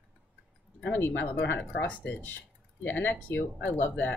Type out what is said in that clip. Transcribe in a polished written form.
I'm gonna need Mila to learn how to cross stitch. Yeah, isn't that cute? I love that.